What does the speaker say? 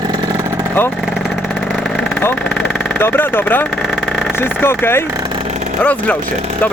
O! O! Dobra, dobra. Wszystko ok. Rozgrzał się. Dobra.